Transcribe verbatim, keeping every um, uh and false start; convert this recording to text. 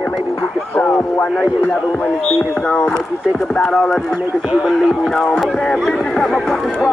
Maybe we could solve. Oh, I know you love it when the beat is on. Make you think about all of the niggas you been leading on. Bad bitches got my fucking.